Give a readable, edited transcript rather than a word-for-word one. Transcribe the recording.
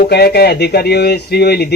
કયા કયા અધિકારીઓએ શ્રીઓએ લીધી?